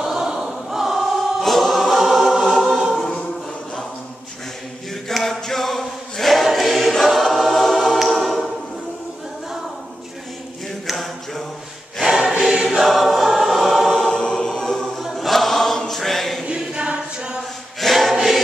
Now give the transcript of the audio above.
Move along, train. You got your heavy load. Move along, train. You got your heavy load. Long train. You got your heavy.